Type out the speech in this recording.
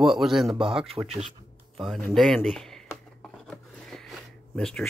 What was in the box, which is fine and dandy. Mr.